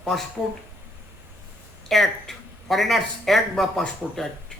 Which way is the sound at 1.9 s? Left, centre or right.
Centre.